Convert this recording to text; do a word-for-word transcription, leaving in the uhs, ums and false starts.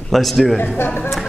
Let's do it.